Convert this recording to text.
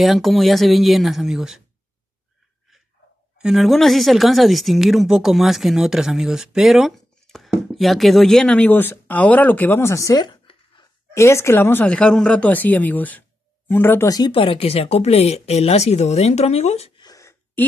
Vean cómo ya se ven llenas, amigos. En algunas sí se alcanza a distinguir un poco más que en otras, amigos. Pero ya quedó llena, amigos. Ahora lo que vamos a hacer es que la vamos a dejar un rato así, amigos. Un rato así para que se acople el ácido dentro, amigos. Y